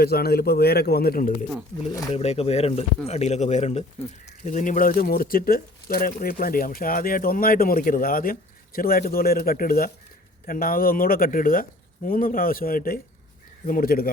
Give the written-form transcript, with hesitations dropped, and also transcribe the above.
വെച്ചാണ്. ഇതിലിപ്പോൾ വേരൊക്കെ വന്നിട്ടുണ്ട്. ഇതിൽ ഇവിടെയൊക്കെ വേരുണ്ട്, അടിയിലൊക്കെ വേരുണ്ട്. ഇതിനി ഇവിടെ വെച്ച് മുറിച്ചിട്ട് വേറെ റീപ്ലാന്റ് ചെയ്യാം. പക്ഷേ ആദ്യമായിട്ട് ഒന്നായിട്ട് മുറിക്കരുത്. ആദ്യം ചെറുതായിട്ട് ഇതുപോലെ ഒരു കട്ടിടുക, രണ്ടാമത് ഒന്നുകൂടെ കട്ടിടുക, 3 പ്രാവശ്യമായിട്ട് ഇത് മുറിച്ചെടുക്കാം.